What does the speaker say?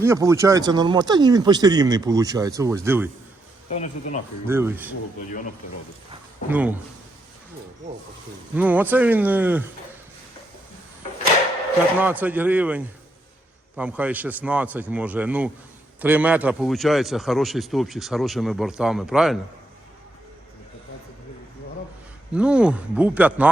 Мені виходить нормально. Та ні, він почти рівний виходить. Ось, диви. Та вони все однакові. Дивись. Угол по 90 градусів. Ну, оце він 15 гривень, там хай 16 може. Ну, 3 метри виходить хороший стовпчик з хорошими бортами, правильно? Ну, був 15.